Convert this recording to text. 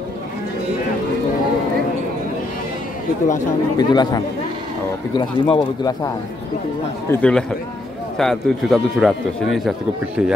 Pitulasan. Pitulasan. Oh, 17,5 apa pitulasan? 17. 17. 1.700.000. Ini sudah cukup gede ya.